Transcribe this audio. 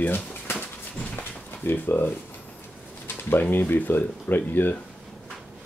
Yeah, with by me with a right ear.